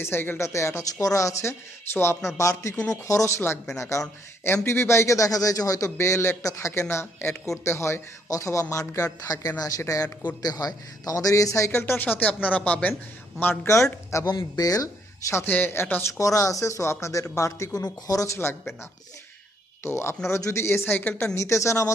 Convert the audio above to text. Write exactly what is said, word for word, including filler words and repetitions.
এই সাইকেলটাতে অ্যাটাচ করা আছে। সো আপনার বাড়তি কোনো খরচ লাগবে না, কারণ এমটিবি বাইকে দেখা যায় যে হয়তো বেল একটা থাকে না, অ্যাড করতে হয়, অথবা মাডগার্ড থাকে না, সেটা অ্যাড করতে হয়। তো আমাদের এই সাইকেলটার সাথে আপনারা পাবেন মাডগার্ড এবং বেল সাথে অ্যাটাচ করা আছে। সো আপনাদের বাড়তি কোনো খরচ লাগবে না। তো আপনারা যদি এই সাইকেলটা নিতে চান আমাদের।